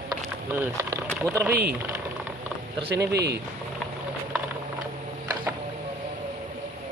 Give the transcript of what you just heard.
Terus muter Vi. Terus ini Vi.